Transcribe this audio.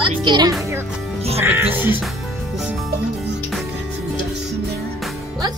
Let's get out of here. Yeah, but this is, oh look, I got some dust in there. Let's